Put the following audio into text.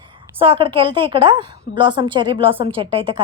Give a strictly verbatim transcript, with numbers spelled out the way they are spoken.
So అక్కడికి వెళ్తే ఇక్కడ blossom, cherry blossom చెట్టు అయితే.